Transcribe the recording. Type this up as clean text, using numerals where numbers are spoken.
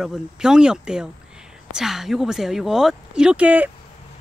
여러분, 병이 없대요. 자, 요거 보세요. 요거 이렇게.